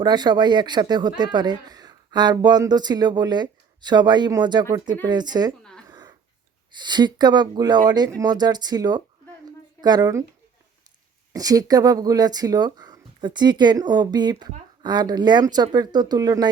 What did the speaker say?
ওরা সবাই একসাথে হতে পারে। আর বন্ধ ছিল বলে সবাই মজা করতে পেরেছে। শিক কাবাবগুলো অনেক মজার ছিল, কারণ শিক কাবাবগুলো ছিল চিকেন ও বিফ, আর ল্যাম্ব চপের তো তুলনাই।